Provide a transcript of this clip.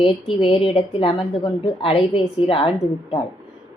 பேத்தி வேறு இடத்தில் அமர்ந்து கொண்டு அலைபேசியில் ஆழ்ந்து விட்டாள்.